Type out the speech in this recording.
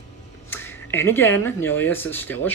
And again, Nilius is still a